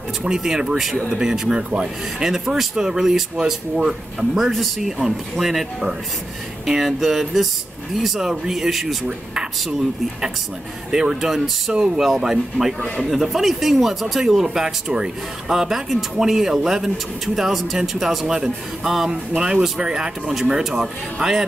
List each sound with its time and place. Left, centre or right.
0.2 s speech: centre
4.4 s speech: centre
10.9 s speech: centre
11.7 s speech: centre